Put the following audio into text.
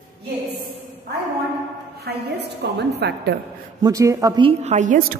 Yes, I want highest common factor. मुझे अभी highest